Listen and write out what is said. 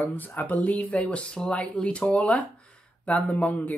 I believe they were slightly taller than the Mongou